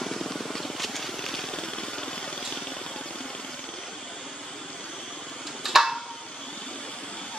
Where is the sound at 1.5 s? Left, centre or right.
Left.